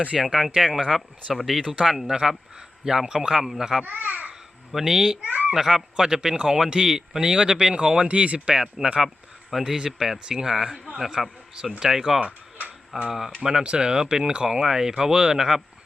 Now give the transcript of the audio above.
เสียงกลางแจ้งนะครับ สวัสดีทุกท่านนะครับ ยามค่ำๆนะครับ วันนี้นะครับก็จะเป็นของวันที่ วันนี้ก็จะเป็นของวันที่ 18 นะครับ วันที่ 18 สิงหานะครับ สนใจก็ มานำเสนอเป็นของไอ power นะครับ